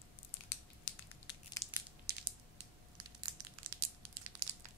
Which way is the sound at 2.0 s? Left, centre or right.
Right.